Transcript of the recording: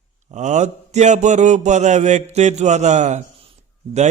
ಅತ್ಯಪರೂಪದ ವ್ಯಕ್ತಿತ್ವದ.